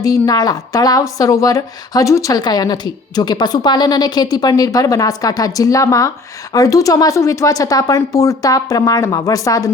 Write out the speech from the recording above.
નદી, નાળા, તળાવ, સરોવર હજુ છલકાયા નથી. જો કે પશુપાલન અને ખેતી પર નિર્ભર બનાસકાંઠા જિલ્લામાં અડધું ચોમાસું વીતવા છતાં પણ પૂરતા પ્રમાણમાં વરસાદ.